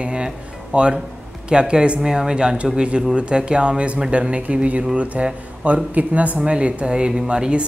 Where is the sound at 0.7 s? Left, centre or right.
Right.